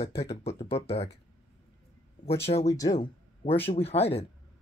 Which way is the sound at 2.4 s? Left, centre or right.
Left.